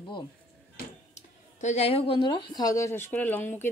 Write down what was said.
তো যাই হোক বন্ধুরা, খাওয়া দাওয়া শেষ করে লংমুখী।